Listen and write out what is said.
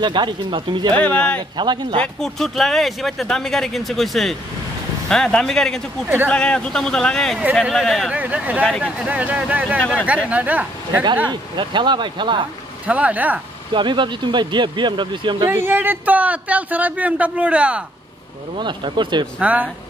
গাড়ি কিনবা তুমি যে এই ভাই, ঠেলা কিনলা। যে কুটছুট লাগাই এসি ভাই, দামি গাড়ি কিনছে কইছে। হ্যাঁ, দামি গাড়ি কিনছে, কুটছুট লাগায়া, জুতা মোজা লাগায়া, স্যান্ডেল লাগায়া গাড়ি কিনছে। এটা গাড়ি না, এটা গাড়ি, এটা ঠেলা ভাই, ঠেলা। ঠেলা এটা। তো আমি ভাবছি তুমি ভাই দিয়ে BMW CMW। এই তো তেল ছাড়া BMW এটা। সর্বনাশটা করছে। হ্যাঁ।